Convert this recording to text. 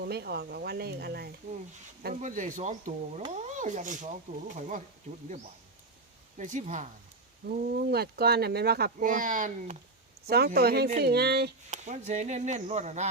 ไม่ออกหรอกว่าเลขอะไร มันบ่ได้สองตัวเนาะ อยากได้สองตัว รู้ข่อยว่าจุดได้บาดได้ 15 โอ้ งวดก่อนน่ะแม่นบ่ครับปู่ แม่น สองตัวแฮ่งซื้อง่าย เพิ่นสิเน้นๆ โลดน่ะนะ